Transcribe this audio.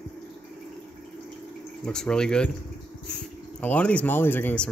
Looks really good. A lot of these mollies are getting some